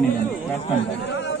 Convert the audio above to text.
নেবেন ব্যাটসম্যানরা।